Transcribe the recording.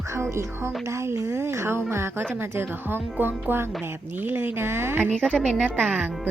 เข้าอีกห้องได้เลย เข้ามาก็จะมาเจอกับห้องกว้างๆแบบนี้เลยนะ อันนี้ก็จะเป็นหน้าต่าง